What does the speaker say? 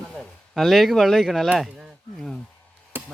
നല്ലേക്ക് വെള്ളം ഒഴിക്കണം അല്ലേ?